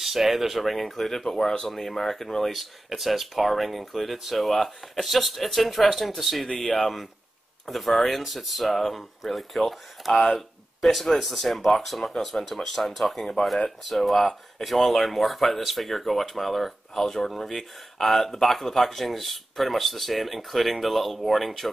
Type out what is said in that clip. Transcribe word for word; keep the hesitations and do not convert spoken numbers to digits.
Say there's a ring included, but whereas on the American release it says power ring included. So uh, it's just it's interesting to see the um, the variants. It's um, really cool. Uh, basically, it's the same box. I'm not gonna spend too much time talking about it. So uh, if you wanna learn more about this figure, go watch my other Hal Jordan review. Uh, the back of the packaging is pretty much the same, including the little warning choke.